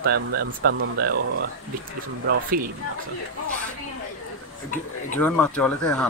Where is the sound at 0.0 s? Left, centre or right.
Right.